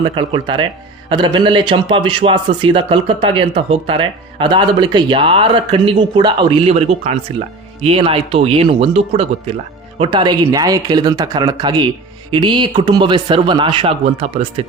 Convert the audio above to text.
ಕಳ್ಕೊಳ್ತಾರೆ. ಅದರ ಬೆನ್ನಲ್ಲೇ ಚಂಪಾ ವಿಶ್ವಾಸ್ ಸೀದಾ ಕಲ್ಕತ್ತಾಗೆ ಅಂತ ಹೋಗ್ತಾರೆ. ಅದಾದ ಬಳಿಕ ಯಾರ ಕಣ್ಣಿಗೂ ಕೂಡ ಅವ್ರು ಇಲ್ಲಿವರೆಗೂ ಕಾಣಿಸಿಲ್ಲ. ಏನಾಯ್ತೋ ಏನು ಒಂದು ಕೂಡ ಗೊತ್ತಿಲ್ಲ. ಒಟ್ಟಾರೆಯಾಗಿ ನ್ಯಾಯ ಕೇಳಿದಂಥ ಕಾರಣಕ್ಕಾಗಿ ಇಡೀ ಕುಟುಂಬವೇ ಸರ್ವನಾಶ ಆಗುವಂಥ ಪರಿಸ್ಥಿತಿ.